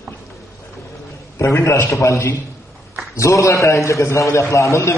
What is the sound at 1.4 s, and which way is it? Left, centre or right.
A man's voice, left.